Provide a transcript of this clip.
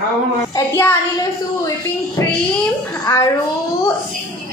এতিয়া আনি লৈছোঁ হুইপিং ক্ৰীম আৰু।